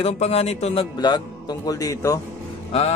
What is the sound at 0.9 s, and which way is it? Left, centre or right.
Speech, left.